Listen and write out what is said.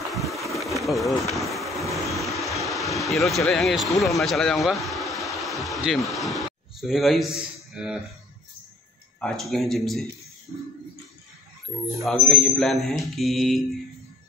ये लोग चले जाएंगे स्कूल और मैं चला जाऊंगा जिम। सो ये गाइस आ चुके हैं जिम से। तो आगे का ये प्लान है कि।